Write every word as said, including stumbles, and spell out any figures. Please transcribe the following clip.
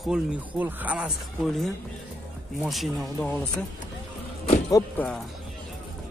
Qo'l, mixol hammasi qilib qo'yilgan. Mashina xudo xolasa. Hoppa.